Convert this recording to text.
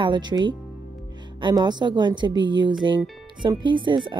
Dollar Tree. I'm also going to be using some pieces